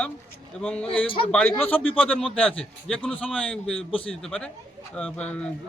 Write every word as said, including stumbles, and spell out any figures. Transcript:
এবং এই বাড়িগুলো সব বিপদের মধ্যে আছে, যে কোনো সময় বসে যেতে পারে। আহ,